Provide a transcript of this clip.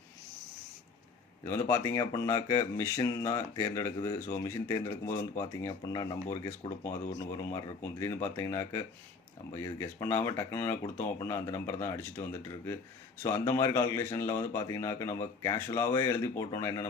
இது வந்து பார்த்தீங்க அப்படின்னாக்க மிஷின் தான் தேர்ந்தெடுக்குது. ஸோ மிஷின் தேர்ந்தெடுக்கும் போது வந்து பார்த்தீங்க அப்படின்னா நம்ம ஒரு கெஸ் கொடுப்போம், அது ஒன்று வரும் மாதிரி இருக்கும். திடீர்னு பார்த்தீங்கன்னாக்க நம்ம இது கெஸ் பண்ணாமல் டக்குன்னு கொடுத்தோம் அப்படின்னா அந்த நம்பர் தான் அடிச்சுட்டு வந்துட்டு இருக்குது. ஸோ அந்த மாதிரி கால்குலேஷனில் வந்து பார்த்தீங்கன்னாக்க நம்ம கேஷுவலாகவே எழுதி போட்டோம்னா என்ன.